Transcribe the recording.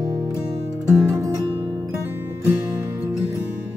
(no speech)